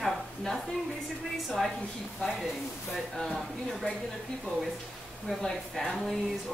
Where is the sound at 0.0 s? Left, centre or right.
Centre.